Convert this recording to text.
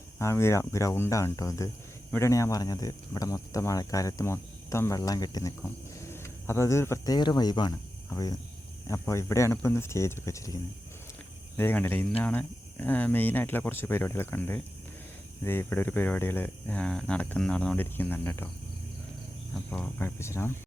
ആ ഗ്രൗണ്ടാണ് കേട്ടോ ഇത്. ഇവിടെയാണ് ഞാൻ പറഞ്ഞത്, ഇവിടെ മൊത്തം മഴക്കാലത്ത് മൊത്തം വെള്ളം കെട്ടി നിൽക്കും. അപ്പോൾ അതൊരു പ്രത്യേക ഒരു വൈബാണ്. അപ്പോൾ ഇവിടെയാണ് ഇപ്പോൾ ഇന്ന് സ്റ്റേജൊക്കെ വെച്ചിരിക്കുന്നത്. ഇതേ കണ്ടില്ലേ, ഇന്നാണ് മെയിനായിട്ടുള്ള കുറച്ച് പരിപാടികളൊക്കെ ഉണ്ട്. ഇത് ഇവിടെ ഒരു പരിപാടികൾ നടന്നുകൊണ്ടിരിക്കുന്നുണ്ട് കേട്ടോ. അപ്പോൾ കഴിപ്പിച്ചിടാം.